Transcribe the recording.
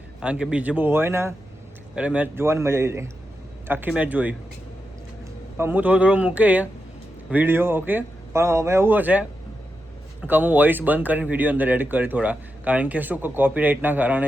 કારણ કે બીજે બહુ હોય ને, એટલે મેચ જોવાની મજા આવી જાય. આખી મેચ જોઈ, પણ હું થોડો થોડો મૂકે વિડીયો, ઓકે. પણ હવે એવું હશે કે હું વોઇસ બંધ કરીને વિડીયો અંદર એડ કરી થોડા, કારણ કે શું, કોપીરાઇટના કારણે.